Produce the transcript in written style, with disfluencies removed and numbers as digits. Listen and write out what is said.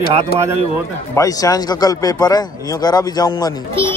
हाथ में आ भी बहुत है भाई। साइंस का कल पेपर है, यूं कह रहा भी जाऊंगा नहीं। ठीक।